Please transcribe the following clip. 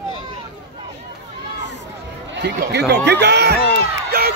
Keep going, keep going, keep going! Go,